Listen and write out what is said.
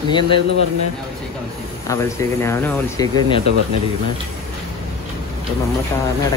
നീ എന്തായിരുന്നു പറഞ്ഞേ? അവൽഷേക്ക്. ഞാനും അവൽഷേക്ക് തന്നെയാട്ടോ പറഞ്ഞിരിക്കുന്നത്. അപ്പോൾ നമ്മളെ കാറിന്.